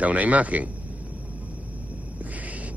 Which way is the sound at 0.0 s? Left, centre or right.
Right.